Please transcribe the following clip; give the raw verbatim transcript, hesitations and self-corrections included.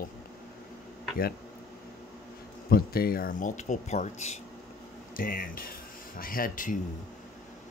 Yet, but they are multiple parts, and I had to.